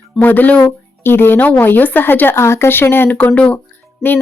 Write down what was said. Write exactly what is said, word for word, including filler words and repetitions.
ಮೊದಲು ಇದೇನೋ ವಯೋಸಹಜ ಆಕರ್ಷಣೆ ಅನ್ಕೊಂಡು. ನಿನ್ನ.